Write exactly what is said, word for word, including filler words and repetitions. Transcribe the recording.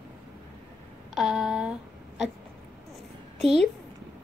Uh, a thief?